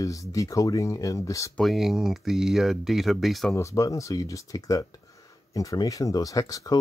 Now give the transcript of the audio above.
Is decoding and displaying the data based on those buttons. So you just take that information, those hex codes.